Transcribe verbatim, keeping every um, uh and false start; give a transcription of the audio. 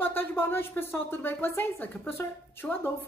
Boa tarde, boa noite, pessoal, tudo bem com vocês? Aqui é o professor Tio Adolfo.